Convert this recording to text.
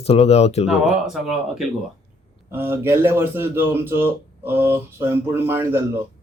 आसतलो काय अखिल गोवा? ना, हो सगळो अखिल गोवा. गेल्ले वर्सा जो आमचो स्वयंपूर्ण मांड जाल्लो.